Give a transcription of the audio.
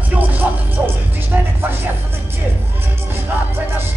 Gottes so, die ständig vergessenen Kind. Die Rat seiner.